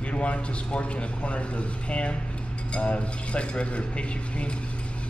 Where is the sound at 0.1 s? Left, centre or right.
Left.